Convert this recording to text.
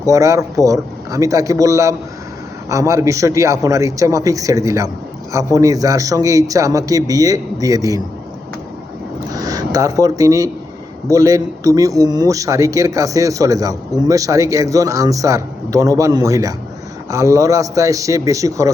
করার পর আমি তাকে বললাম, আমার বিষয়টি আপনার ইচ্ছা মাফিক ছেড়ে দিলাম, আপনি যার সঙ্গে ইচ্ছা আমাকে বিয়ে দিয়ে দিন। তারপর তিনি বললেন, তুমি উম্মু শারিকের কাছে চলে যাও। উম্মে শারিক একজন আনসার ধনবান মহিলা, আল্লাহর রাস্তায় সে বেশি খরচ।